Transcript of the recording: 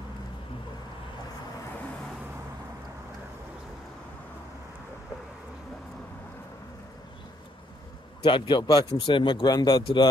Dad got back from seeing my granddad today.